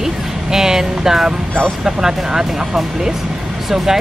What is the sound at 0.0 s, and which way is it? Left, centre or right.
Music, centre.